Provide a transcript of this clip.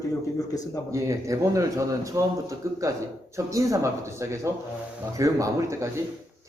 이렇게 쓴단 말이에요. 예, 대본을 저는 처음부터 끝까지, 처음 인사말부터 시작해서 교육 마무리 때까지.